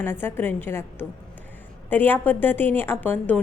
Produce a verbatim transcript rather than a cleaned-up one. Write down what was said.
असा क्रंच लागतो. तर या पद्धतीने आपण दोन.